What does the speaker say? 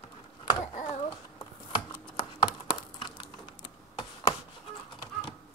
Uh-oh.